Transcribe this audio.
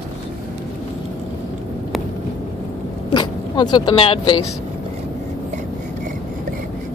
What's with the mad face?